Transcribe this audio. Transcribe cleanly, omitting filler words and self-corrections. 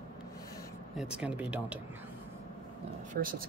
It's going to be daunting. First, let's